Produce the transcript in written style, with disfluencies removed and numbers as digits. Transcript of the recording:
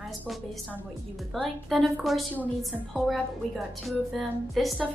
Based on what you would like. Then of course you will need some pole wrap. We got two of them. This stuff